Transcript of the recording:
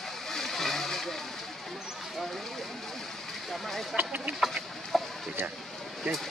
ចា។